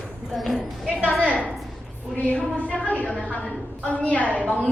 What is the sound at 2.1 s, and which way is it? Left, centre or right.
Music, left.